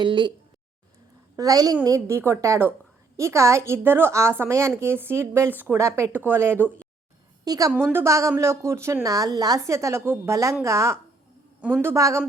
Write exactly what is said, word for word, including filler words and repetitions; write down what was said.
వెళ్ళి రైలింగ్ని ఢీకొట్టాడు. ఇక ఇద్దరూ ఆ సమయానికి సీట్ బెల్ట్స్ కూడా పెట్టుకోలేదు. ఇక ముందు భాగంలో కూర్చున్న లాస్య తలకు బలంగా ముందు భాగం.